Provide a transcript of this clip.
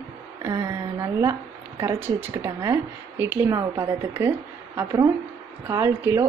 நல்லா கரைச்சி வச்சுக்கிட்டாங்க இட்லி மாவு பதத்துக்கு. அப்புறம் 1/4 கிலோ.